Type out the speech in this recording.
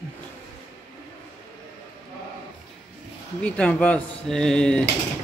Witam Was.